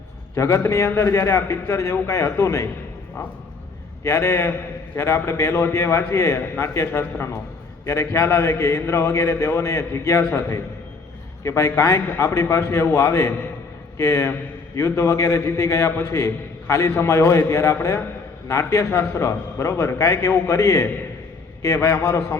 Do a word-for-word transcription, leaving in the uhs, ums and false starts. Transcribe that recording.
જગતની અંદર જ્યારે આ પિક્ચર જેવું કાંઈ હતું નહીં, હા, ત્યારે જ્યારે આપણે પહેલો અધ્યાય વાંચીએ નાટ્યશાસ્ત્રનો, ત્યારે ખ્યાલ આવે કે ઇન્દ્ર વગેરે દેવોને જિજ્ઞાસા થઈ કે ભાઈ કાંઈક આપણી પાસે એવું આવે કે યુદ્ધ વગેરે જીતી ગયા પછી ખાલી સમય હોય ત્યારે આપણે નાટ્યશાસ્ત્ર, બરોબર, કાંઈક એવું કરીએ કે ભાઈ અમારો સમય.